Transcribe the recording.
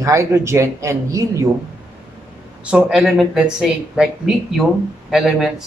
Hydrogen and helium. So element, let's say like lithium, elements.